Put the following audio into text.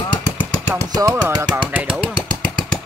Đó, thông số rồi là còn đầy đủ luôn.